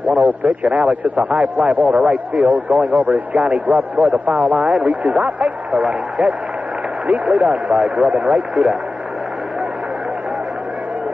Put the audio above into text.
1-0 pitch, and Alex hits a high fly ball to right field. Going over is Johnny Grubb toward the foul line. Reaches out, makes the running catch. Neatly done by Grubb in right, 2 down.